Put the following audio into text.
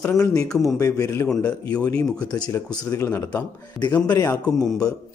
വസ്ത്രങ്ങൾ നീക്കും മുമ്പേ വിരലുകൊണ്ട് യോനി മുഖത്ത് ചില കുസൃതികൾ നടത്താം. ദിഗംബരയാക്കും മുമ്പ്.